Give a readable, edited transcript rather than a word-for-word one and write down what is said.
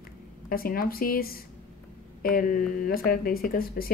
La sinopsis, las características especiales.